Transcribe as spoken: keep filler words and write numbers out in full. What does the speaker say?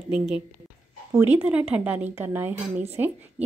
देंगे। पूरी तरह ठंडा नहीं करना है हमें इसे। ये।